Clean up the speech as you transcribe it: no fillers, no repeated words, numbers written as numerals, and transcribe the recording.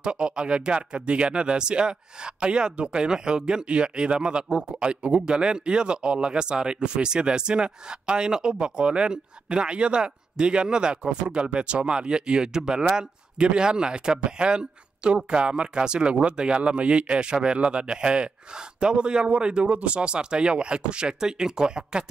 Oo agagaarka deegaanadaasi ah ayaa duqeymo xooggan iyo ciidamada dhulku ay ugu galeen, iyada oo laga saaray dhufaysyadaasina ayna u boqooleen dhinacyada deegaanada Koonfur Galbeed Soomaaliya iyo Jubbaland, gebi ahaanna ay ka baxeen dhulka markaasi lagula dagaalamayay ee Shabeellada Dhexe. Daawadayaal, war ay dowladdu soo saartay ayaa waxay ku sheegtay in kooxo ka.